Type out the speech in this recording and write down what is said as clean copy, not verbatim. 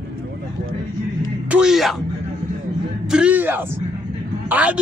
2 year, 3 years hadi.